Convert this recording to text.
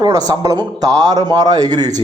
சம்பளமும் தாறுமாறாக எகிரிடுச்சு.